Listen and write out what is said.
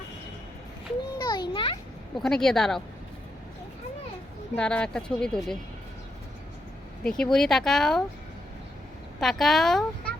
সুন্দর না? ওখানে গিয়ে দাঁড়াও, দাঁড়াও একটা ছবি তুলি। দেখি বুড়ি, তাকাও তাকাও।